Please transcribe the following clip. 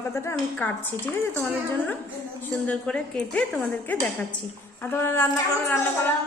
পাতাটা আমি কাটছি, ঠিক আছে, তোমাদের জন্য সুন্দর করে কেটে তোমাদেরকে দেখাচ্ছি। আর তোমরা রান্না করো, রান্না করো।